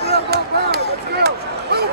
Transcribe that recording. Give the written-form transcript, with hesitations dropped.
Let's go.